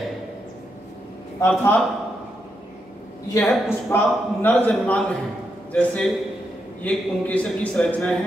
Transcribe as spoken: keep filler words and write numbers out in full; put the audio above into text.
अर्थात यह पुष्प का नर जननांग है। जैसे ये पुंकेसर की संरचना है।